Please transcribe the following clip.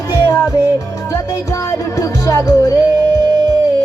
হবে যতই ঝড় উঠুক সাগরে।